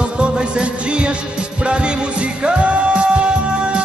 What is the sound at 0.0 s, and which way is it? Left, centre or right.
Music, right.